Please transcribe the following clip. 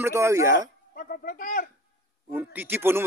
Todavía, ¿eh? Un tipo número.